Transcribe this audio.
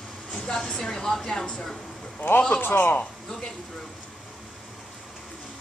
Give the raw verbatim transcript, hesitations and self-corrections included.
We've got this area locked down, sir. Orbital. We'll get you through.